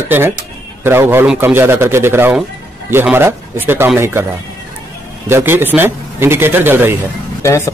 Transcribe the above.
सकते हैं, रहा हूँ वॉल्यूम कम ज़्यादा करके देख रहा हूँ, ये हमारा इस पर काम नहीं कर रहा, जबकि इसमें इंडिकेटर जल रही है।